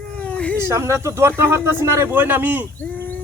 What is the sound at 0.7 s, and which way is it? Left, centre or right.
A man's voice, right.